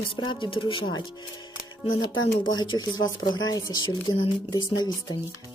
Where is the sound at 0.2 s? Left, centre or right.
Left.